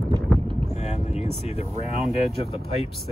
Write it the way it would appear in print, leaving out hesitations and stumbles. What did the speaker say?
And then you can see the round edge of the pipes.